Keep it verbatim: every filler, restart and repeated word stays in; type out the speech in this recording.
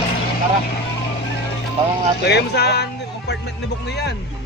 Tara. Parang natin. Lagay mo sa compartment ni Bok na yan.